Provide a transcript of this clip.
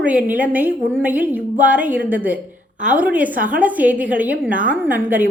நிலைமை உண்மையில் இவ்வாறே இருந்தது. அவருடைய சகல செய்திகளையும் நான் நன்கறிவோம்.